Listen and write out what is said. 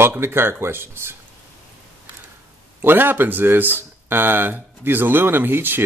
Welcome to Car Questions. What happens is these aluminum heat shields.